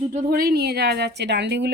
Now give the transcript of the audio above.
দুটো ধরেই নিয়ে যাওয়া যাচ্ছে, ডান্ডিগুলো।